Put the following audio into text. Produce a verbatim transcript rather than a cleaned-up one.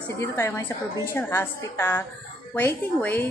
Kasi dito tayo ngayon sa Provincial Hospital. Waiting, waiting.